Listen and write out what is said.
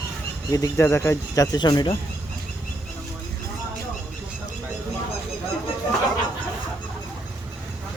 এদিক দিয়ে দেখা যাচ্ছে ছাউনিটা।